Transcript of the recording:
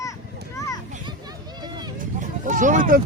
А що ви там?